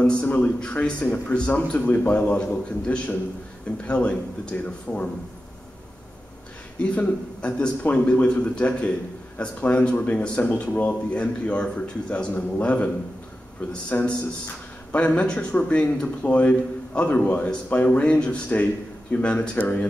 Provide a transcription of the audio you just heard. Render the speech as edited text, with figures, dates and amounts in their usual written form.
Similarly tracing a presumptively biological condition impelling the data form. Even at this point, midway through the decade, as plans were being assembled to roll out the NPR for 2011 for the census, biometrics were being deployed otherwise by a range of state, humanitarian,